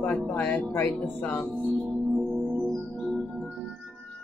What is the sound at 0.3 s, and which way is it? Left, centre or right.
Music, left.